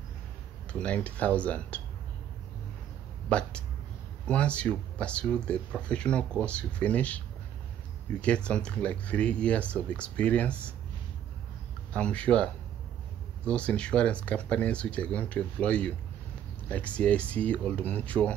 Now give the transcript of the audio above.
to 90,000. But once you pursue the professional course, you finish, you get something like 3 years of experience. I'm sure those insurance companies which are going to employ you, like CIC, Old Mutual,